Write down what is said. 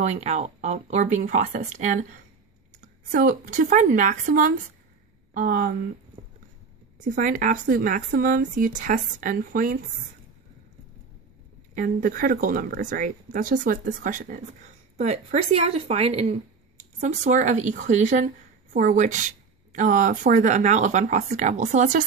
Going out or being processed. And so to find maximums, to find absolute maximums, you test endpoints and the critical numbers, right? That's just what this question is. But first you have to find in some sort of equation for which, for the amount of unprocessed gravel. So let's just